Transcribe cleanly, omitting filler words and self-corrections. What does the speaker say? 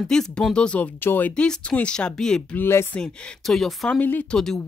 These bundles of joy, these twins shall be a blessing to your family, to the